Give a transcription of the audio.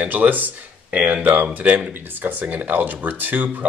Angeles, and today I'm going to be discussing an Algebra 2 problem.